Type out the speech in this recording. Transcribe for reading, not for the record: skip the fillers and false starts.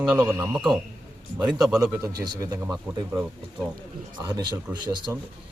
ఒక నమ్మకం మరింత బలోపేతం చేసే విధంగా మా కూటమి ప్రభుత్వం అహర్నిశలు కృషి చేస్తుంది.